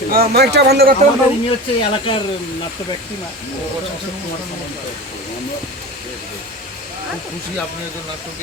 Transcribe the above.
মাইকটা বন্ধ করতে হবে। আমাদের ইনি হচ্ছে এই এলাকার নাট্য ব্যক্তি খুব খুশি আপনি একজন নাট্য।